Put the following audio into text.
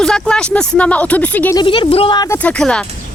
Uzaklaşmasın ama otobüsü gelebilir, buralarda takılın.